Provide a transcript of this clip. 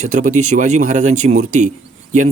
छत्रपती शिवाजी महाराजांची मूर्ती.